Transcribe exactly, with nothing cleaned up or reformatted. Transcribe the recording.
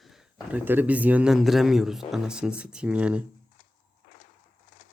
Karakteri biz yönlendiremiyoruz. Anasını satayım yani.